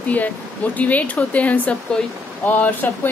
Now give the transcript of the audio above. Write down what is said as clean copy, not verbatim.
है, मोटिवेट होते हैं सब कोई और सबको।